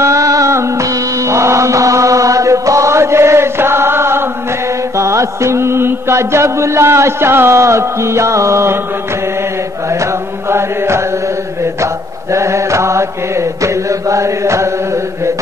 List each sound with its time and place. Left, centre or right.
0.0 s music: right
4.9 s mantra: right
11.8 s mantra: right